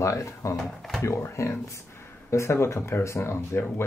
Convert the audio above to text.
Light on your hands. Let's have a comparison on their weight.